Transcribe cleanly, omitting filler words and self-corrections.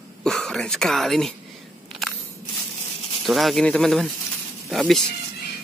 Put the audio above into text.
Keren sekali nih. Itu lagi nih teman-teman. Habis.